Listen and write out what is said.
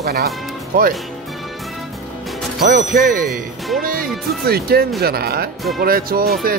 かな。来い。はい、オッケー。これ5ついけんじゃない？じゃあこれ挑戦。